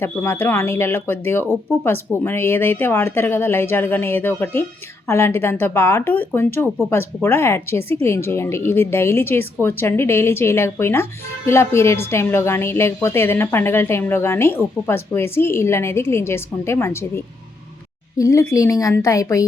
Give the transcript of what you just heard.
అప్పుడు మాత్రం ఆ నీళ్ళల్లో కొద్దిగా ఉప్పు, పసుపు, మనం ఏదైతే వాడతారు కదా లైజాల్ కానీ ఏదో ఒకటి, అలాంటి దాంతో పాటు కొంచెం ఉప్పు పసుపు కూడా యాడ్ చేసి క్లీన్ చేయండి. ఇవి డైలీ చేసుకోవచ్చండి. డైలీ చేయలేకపోయినా ఇలా పీరియడ్స్ టైంలో కానీ లేకపోతే ఏదైనా పండగల టైంలో కానీ ఉప్పు పసుపు వేసి ఇల్లు అనేది క్లీన్ చేసుకుంటే మంచిది. ఇల్లు క్లీనింగ్ అంతా అయిపోయి.